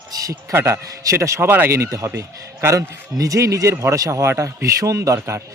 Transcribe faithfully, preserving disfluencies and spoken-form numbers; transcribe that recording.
শিক্ষাটা সেটা সবার আগে নিতে হবে, কারণ নিজেই নিজের ভরসা হওয়াটা ভীষণ দরকার।